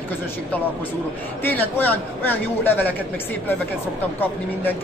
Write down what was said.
Közönség találkozóról. Tényleg olyan jó leveleket, meg szép leveleket szoktam kapni mindenki.